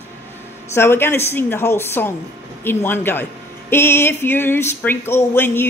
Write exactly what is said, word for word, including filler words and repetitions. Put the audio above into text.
So we're going to sing the whole song in one go. If you sprinkle when you